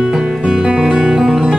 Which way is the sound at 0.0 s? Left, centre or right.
Centre.